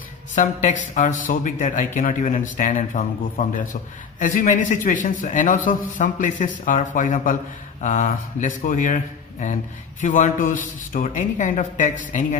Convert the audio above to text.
Some texts are so big that I cannot even understand and go from there. So as you many situations, and also some places are, for example, let's go here, and if you want to store any kind of text, any kind